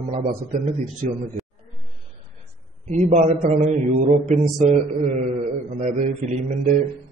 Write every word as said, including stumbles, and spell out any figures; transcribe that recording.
നമ്മൾ ആ ബസ്സിൽ തന്നെ തിരിച്ചു വന്ന് കയറി. ഈ ഭാഗത്താണ് യൂറോപ്യൻസ്, അതായത് ഫിലിമിന്റെ.